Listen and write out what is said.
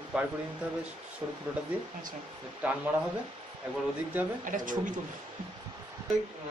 বার করে নিতে হবে সরু ফুটোটা দিয়ে। আচ্ছা। টান মারা হবে, একবার ওদিক যাবে। একটা ছবি তোলা।